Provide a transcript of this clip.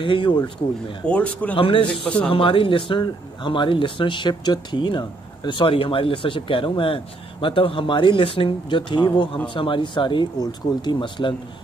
ही old school में है। Old school हमने हमारी लिसनरशिप जो थी ना, सॉरी हमारी लिसनरशिप कह रहा हूँ मैं, मतलब हमारी लिसनिंग जो थी वो हम हमारी सारी ओल्ड स्कूल थी। मसलन।